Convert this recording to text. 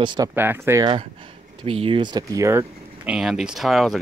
The stuff back there to be used at the yurt, and these tiles are